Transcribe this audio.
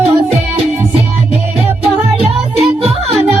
છે, સેધે પડ્યો છે કોન.